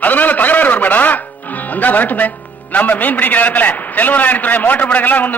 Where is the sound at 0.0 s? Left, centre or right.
Left.